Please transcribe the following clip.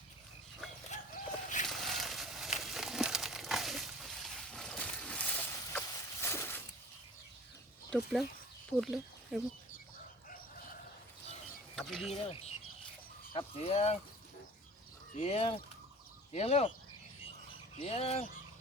จบแล้ว พูดแล้วให้ ขับดีๆเร็ว ครับเสียง เสียง เสียงเร็ว เสียง